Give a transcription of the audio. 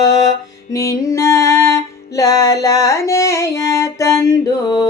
ನಿನ್ನ ಲಲನೆಯ ತಂದು.